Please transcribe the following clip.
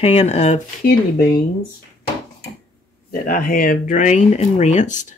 Can of kidney beans that I have drained and rinsed.